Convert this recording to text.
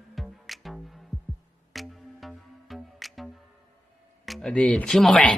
Adil, Chimo.